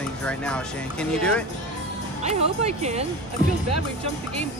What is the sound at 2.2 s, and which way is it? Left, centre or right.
Speech, right.